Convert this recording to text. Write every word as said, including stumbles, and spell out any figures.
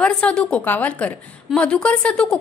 Sadhu Kokawalkar, Madhukar Sadhu.